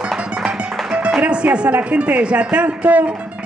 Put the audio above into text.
Gracias a la gente de Yatasto.